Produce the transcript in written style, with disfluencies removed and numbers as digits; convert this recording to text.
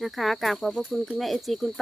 นะคะกราบขอบพระคุณคุณแม่ FC คุณ